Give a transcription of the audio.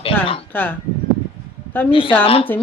ค่ะ ค่ะ ถ้ามี 3 มันสิ